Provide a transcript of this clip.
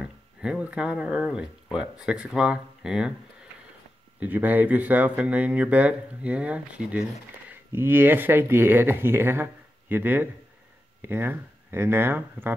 It was kind of early. What, 6 o'clock? Yeah. Did you behave yourself in your bed? Yeah, she did. Yes, I did. Yeah, you did? Yeah. And now, if I